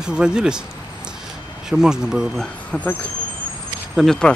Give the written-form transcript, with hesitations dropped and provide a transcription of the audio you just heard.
Вводились, еще можно было бы. А так, да, меня спрашивают.